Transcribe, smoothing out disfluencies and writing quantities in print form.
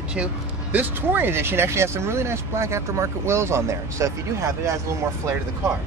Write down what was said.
This Touring Edition actually has some really nice black aftermarket wheels on there. So if you do have it, it has a little more flair to the car.